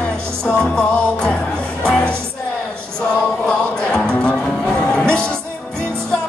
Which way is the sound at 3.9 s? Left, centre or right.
Centre.